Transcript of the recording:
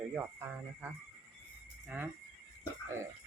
ดี๋ยวหยอดตานะคะ นะ เออ